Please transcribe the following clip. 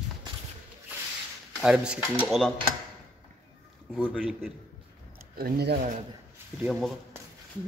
Her bisikletimde olan uğur böcekleri. Önde de var abi. Biliyorum oğlum.